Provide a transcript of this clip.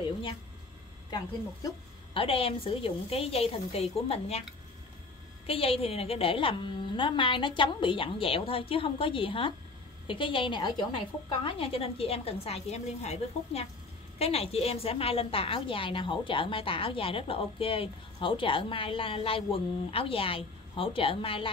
Liệu nha. Cần thêm một chút. Ở đây em sử dụng cái dây thần kỳ của mình nha. Cái dây thì là cái để làm nó mai nó chống bị dặn dẹo thôi chứ không có gì hết. Thì cái dây này ở chỗ này Phúc có nha, cho nên chị em cần xài chị em liên hệ với Phúc nha. Cái này chị em sẽ may lên tà áo dài nè, hỗ trợ may tà áo dài rất là ok, hỗ trợ may lai quần áo dài, hỗ trợ may lai.